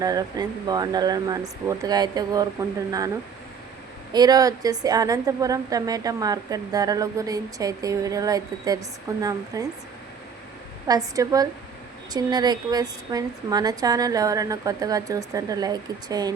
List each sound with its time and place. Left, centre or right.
0.0 s a woman's voice: centre
4.1 s a woman's voice: centre
10.8 s a woman's voice: centre